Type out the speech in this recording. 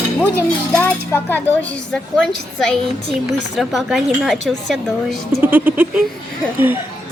Будем ждать, пока дождь закончится, и идти быстро, пока не начался дождь.